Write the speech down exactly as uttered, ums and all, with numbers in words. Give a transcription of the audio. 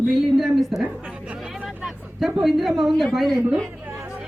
వీళ్ళు ఇందిరమ్మ ఇస్తారా? చెప్పు, ఇందిరమ్మ ఉందా పైన ఇప్పుడు?